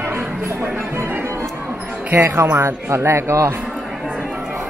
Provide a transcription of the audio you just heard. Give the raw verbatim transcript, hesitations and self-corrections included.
แค่เข้ามาตอนแรกก็